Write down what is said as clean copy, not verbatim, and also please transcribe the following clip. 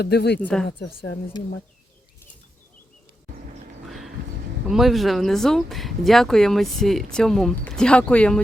Дивитися на це все, а не знімати. Ми вже внизу. Дякуємо.